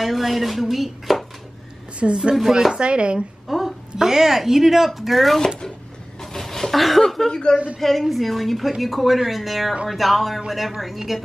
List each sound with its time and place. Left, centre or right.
0.0 s dishes: centre
2.0 s a woman's voice: right
3.4 s a woman's voice: centre
6.2 s a sound: centre
7.5 s speech: right
8.0 s dishes: centre